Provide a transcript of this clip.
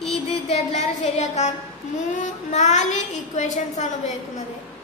ഇത് third layer ശരിയാക്കാൻ 4 equations ആണ് ഉപയോഗിക്കുന്നത്.